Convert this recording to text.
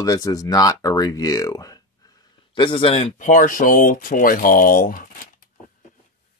This is not a review. This is an impartial toy haul.